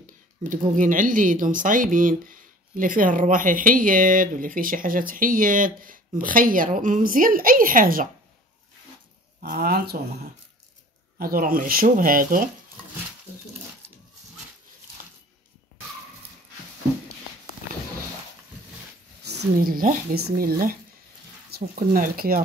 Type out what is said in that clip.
مدقوقين على اليد ومصايبين، اللي فيه الرواح يحيد واللي فيه شي حاجة تحيد، مخير مزيان لأي حاجة. ها نتوما هادو راه معشوب هادو. بسم الله بسم الله، توكلنا عليك يا.